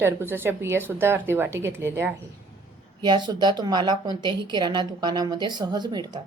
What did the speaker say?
टरबूजाच्या बियासुद्धा अर्धी वाटी घेतलेल्या आहे. यासुद्धा तुम्हाला कोणत्याही किराणा दुकानामध्ये सहज मिळतात.